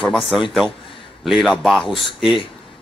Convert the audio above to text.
Informação, então, Leila Barros e